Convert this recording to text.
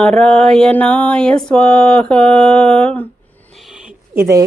நாராயணாய ஸ்வாஹா. இதை.